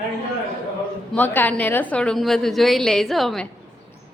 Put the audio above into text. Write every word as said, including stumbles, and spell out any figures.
મકાન ને રસોડું ને બધું જોઈ લેજો અમે.